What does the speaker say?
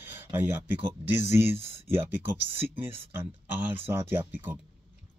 And yuh a pick up disease, yuh a pick up sickness and all sort yuh a pick up.